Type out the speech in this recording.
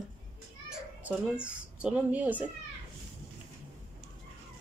Son los míos, ¿eh?